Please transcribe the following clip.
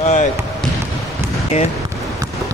All right. In.